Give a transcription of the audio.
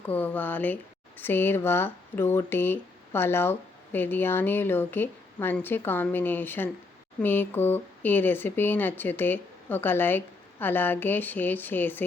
కోవాలి. షేర్వా రోటీ, పలావ్, బిర్యానీలోకి మంచి కాంబినేషన్. మీకు ఈ రెసిపీ నచ్చితే ఒక లైక్, అలాగే షేర్ చేసి.